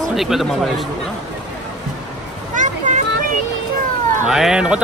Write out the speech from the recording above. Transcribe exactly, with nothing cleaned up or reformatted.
Und ich werde mal welchen, oder? Nein, runter.